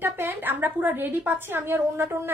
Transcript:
Pant আমরা পুরো ready পাচ্ছি, আমি আর ওড়না টোড়না।